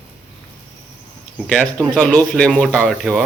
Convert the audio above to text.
Gas तुमचा low फ्लेमवर ठेवा.